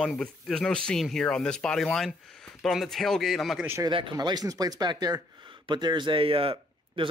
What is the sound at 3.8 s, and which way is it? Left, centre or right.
Speech, right.